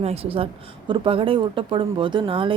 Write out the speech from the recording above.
மேக்ஸ்விசாட். ஒரு பகடை உருட்டப்படும் போது நாளை.